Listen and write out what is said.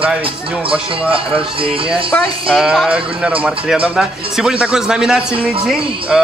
Поздравить с днем вашего рождения. Спасибо. Гульнара Маркленовна. Сегодня такой знаменательный день.